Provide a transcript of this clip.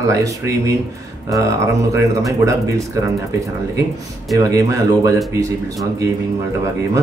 Live streaming අරමුණු කරගෙන තමයි ගොඩක් බිල්ඩ්ස් කරන්නේ අපේ channel එකෙන්. ඒ වගේම low budget PC builds උනත් ගේමින් වලට වගේම.